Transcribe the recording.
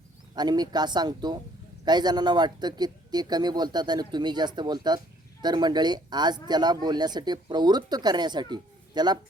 आणि मी का सांगतो, काही जणांना वाटतं की ते कमी बोलतात आणि तुम्ही जास्त बोलतात. तर मंडळी, आज त्याला बोलण्यासाठी प्रवृत्त करण्यासाठी त्याला.